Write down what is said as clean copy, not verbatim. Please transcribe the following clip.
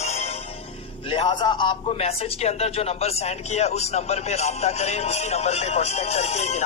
लिहाजा आपको मैसेज के अंदर जो नंबर सेंड किया है उस नंबर पे राब्ता करें, उसी नंबर पे कांटेक्ट करके।